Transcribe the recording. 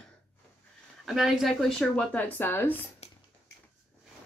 I'm not exactly sure what that says.